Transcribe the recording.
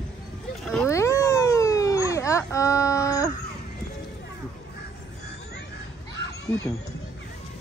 Uy, uh-oh. Kuta.